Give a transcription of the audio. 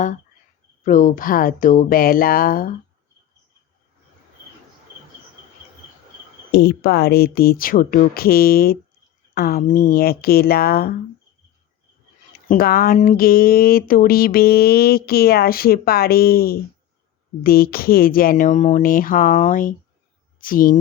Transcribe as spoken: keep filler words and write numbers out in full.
প্রভাত বেলা। এপারেতে ছোট ক্ষেত, আমি একেলা। গান গেয়ে তরী বেয়ে কে আসে পারে, দেখে যেন মনে হয় চিনি।